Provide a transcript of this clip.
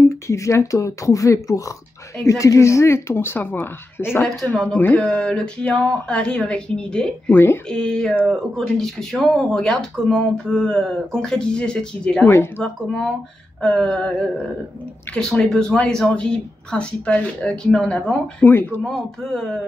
Qui vient te trouver pour utiliser ton savoir, c'est ça? Exactement. Donc le client arrive avec une idée et au cours d'une discussion, on regarde comment on peut concrétiser cette idée-là, voir quels sont les besoins, les envies principales qu'il met en avant, et comment on peut